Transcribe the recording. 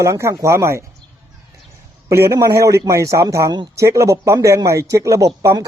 หลังข้างขวาใหม่ เปลี่ยนน้ำมันไฮดรอลิกใหม่3ถัง เช็คระบบปั๊มแดงใหม่ เช็คระบบปั๊ม